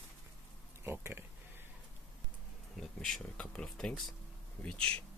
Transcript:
Okay, let me show you a couple of things which